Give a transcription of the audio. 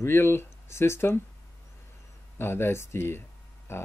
Real system. That's the